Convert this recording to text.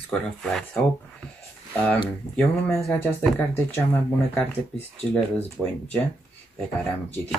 Score of Flight's Hope. Eu numesc această carte cea mai bună carte Pisicile Războinice pe care am citit.